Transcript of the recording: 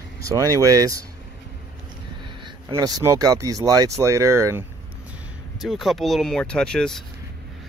So anyways, I'm gonna smoke out these lights later and do a couple little more touches.